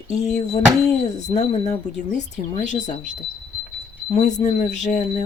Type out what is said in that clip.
І вони з нами на будівництві майже завжди. Ми з ними вже не